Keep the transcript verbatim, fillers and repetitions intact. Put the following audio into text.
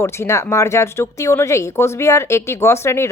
করছি না। মার্জার চুক্তি অনুযায়ী কোচবিহার একটি গ শ্রেণীর।